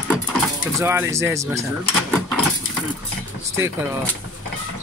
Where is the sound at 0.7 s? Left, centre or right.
Centre.